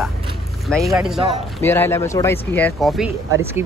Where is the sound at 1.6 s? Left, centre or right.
Centre.